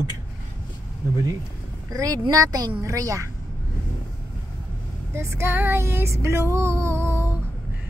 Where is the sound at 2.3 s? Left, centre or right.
Right.